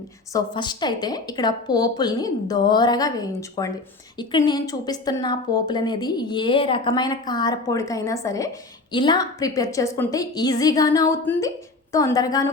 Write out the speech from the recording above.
So first అయితే ఇక్కడ పోపుల్ని దోరగా వేయించుకోండి. ఇక్కడ నేను చూపిస్తున్న పోపులు అనేది ఏ రకమైన కారపొడికైనా సరే ఇలా ప్రిపేర్ చేసుకుంటే ఈజీగానే అవుతుంది, తొందరగాను.